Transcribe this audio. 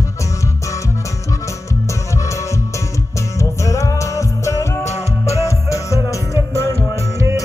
No serás, pero pareces de las que traigo en mi.